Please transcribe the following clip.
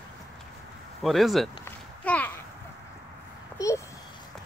What is it?